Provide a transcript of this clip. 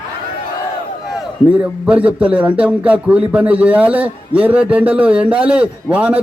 మీరెవ్వరు చెప్తలేరు. అంటే ఇంకా కూలి పని చేయాలి, ఎర్రటెండలో ఎండాలి, వాన.